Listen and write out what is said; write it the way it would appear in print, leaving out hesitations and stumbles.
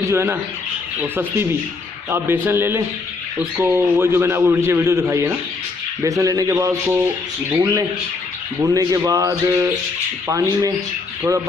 जो है ना वो सस्ती भी, आप बेसन ले लें, उसको वो जो मैंने आपको नीचे वीडियो दिखाई है ना, बेसन लेने के बाद उसको भून लें। भूनने के बाद पानी में थोड़ा।